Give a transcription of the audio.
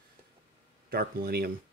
Dark Millennium.